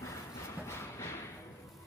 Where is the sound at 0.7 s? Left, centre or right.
Left.